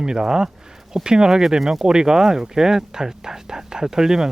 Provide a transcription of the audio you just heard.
입니다. 호핑을 하게 되면 꼬리가 이렇게 탈탈탈탈 털리면서.